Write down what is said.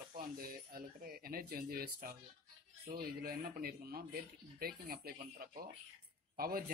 அந்த அதில் இருக்கிற எனர்ஜி வந்து வேஸ்ட் ஆகுது. ஸோ இதில் என்ன பண்ணியிருக்கோம்னா, பிரேக்கிங் அப்ளை பண்ணுறப்போ பவர்.